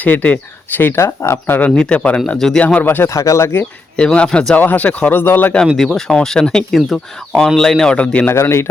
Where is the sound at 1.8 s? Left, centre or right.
Centre.